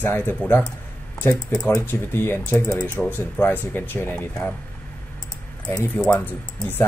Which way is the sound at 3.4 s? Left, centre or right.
Left.